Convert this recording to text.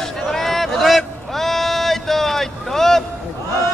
ファイトファイト。